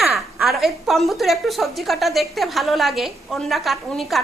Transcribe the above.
আর এই পম্বুতুর একটু সবজি কাটা দেখতে ভালো লাগে, উনি।